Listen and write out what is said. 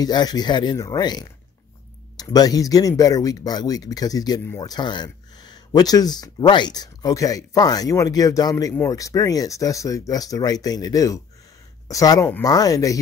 He's actually had in the ring. But he's getting better week by week because he's getting more time, which is right. Okay, fine. You want to give Dominik more experience. That's the right thing to do. So I don't mind that he